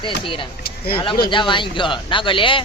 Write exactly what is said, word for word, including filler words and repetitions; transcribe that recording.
வச்சுக்கிறேன். நல்லா முடிஞ்சா வாங்கிக்கோ. நான் கோலி.